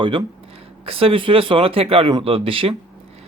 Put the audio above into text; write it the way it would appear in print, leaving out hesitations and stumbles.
Koydum. Kısa bir süre sonra tekrar yumurtladı dişi.